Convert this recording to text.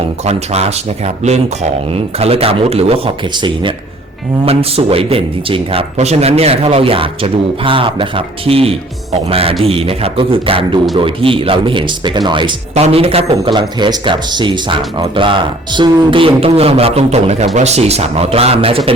ของ contrast นะครับ เรื่องของ color gamut หรือว่าขอบเขตสีเนี่ย มันสวยเด่นจริง ๆ ครับ เพราะฉะนั้นเนี่ยถ้าเราอยากจะดูภาพนะครับที่ออกมาดีนะครับ ก็คือการดูโดยที่เราไม่เห็น speckle noise ตอนนี้นะครับผมกำลัง test กับ C3 Ultra ซึ่งก็ยังต้องยอมรับตรงๆนะครับว่า C3 Ultra แม้จะเป็น